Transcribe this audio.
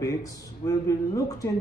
Will be looked.